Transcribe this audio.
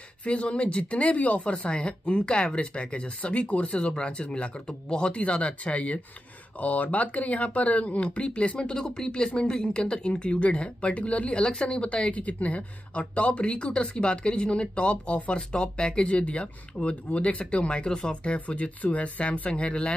Phase 1 में जितने भी ऑफर्स आए हैं उनका एवरेज पैकेज है सभी कोर्सेज और ब्रांचेस मिलाकर, तो बहुत ही ज्यादा अच्छा है ये। और बात करें यहाँ पर प्री प्लेसमेंट, तो देखो प्री प्लेसमेंट भी इनके अंदर इंक्लूडेड है, पर्टिकुलरली अलग से नहीं बताया कि कितने हैं। और टॉप रिक्रूटर्स की बात करें जिन्होंने top offers top package दिया, वो देख सकते हो माइक्रोसॉफ्ट है, फुजित्सु है, सैमसंग है,